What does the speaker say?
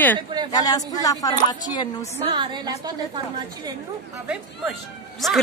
Dar le-am spus la farmacie nu sunt. Mare, la toate farmaciile nu avem măști.